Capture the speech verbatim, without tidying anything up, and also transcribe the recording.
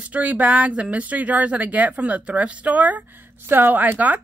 Mystery bags and mystery jars that I get from the thrift store. So I got